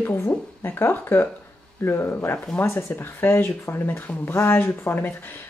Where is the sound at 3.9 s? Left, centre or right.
Left.